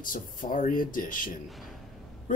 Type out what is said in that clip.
Safari Edition.